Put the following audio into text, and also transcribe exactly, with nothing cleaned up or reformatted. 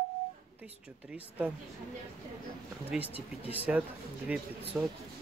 Тысяча триста, двести пятьдесят, две пятьсот.